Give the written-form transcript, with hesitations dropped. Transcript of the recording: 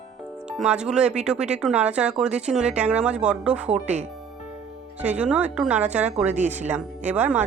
মাছগুলো এপিট ওপিট একটু নাড়াচাড়া করে দিচ্ছি, নইলে ট্যাংরা মাছ বড্ড ফোটে, সেই জন্য একটু নাড়াচাড়া করে দিয়েছিলাম। এবার মাছ।